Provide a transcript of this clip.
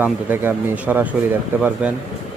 প্রান্ত থেকে আপনি সরাসরি দেখতে পারবেন।